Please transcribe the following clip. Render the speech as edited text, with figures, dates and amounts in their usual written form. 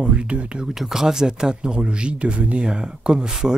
Ont eu de graves atteintes neurologiques, devenaient comme folles.